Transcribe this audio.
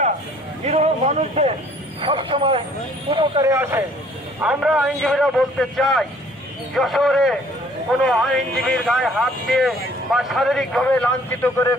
নিরীহ মানুষদের সবসময় উপকারে আসে। আমরা আইনজীবীরা বলতে চাই, যশোরে কোনো আইনজীবীর গায়ে হাত দিয়ে বা শারীরিকভাবে লাঞ্ছিত করে।